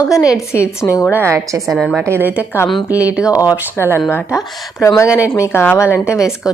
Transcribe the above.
Pomegranate సీడ్స్ని కూడా add చేశాను అనమాట. ఇదైతే కంప్లీట్గా ఆప్షనల్ అనమాట. ప్రొమోగ్రనేట్ మీకు కావాలంటే వేసుకోవచ్చు.